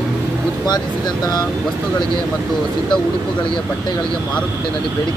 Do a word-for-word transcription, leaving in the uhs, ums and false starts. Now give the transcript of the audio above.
ಉತ್ಪಾದಿಸಿದಂತಹ ವಸ್ತುಗಳಿಗೆ ಮತ್ತು ಸಿದ್ಧ ಉಡುಪುಗಳಿಗೆ, ಬಟ್ಟೆಗಳಿಗೆ ಮಾರುಕಟ್ಟೆಯಲ್ಲಿ ಬೇಡಿಕೆ.